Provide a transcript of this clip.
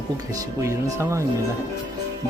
계시고 이런 상황입니다.